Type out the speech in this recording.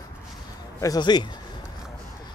Eso sí.